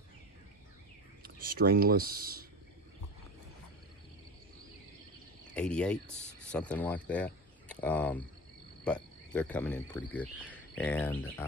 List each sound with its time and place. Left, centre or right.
1.2 s speech: right
5.5 s speech: centre
8.8 s cricket: centre
10.8 s speech: centre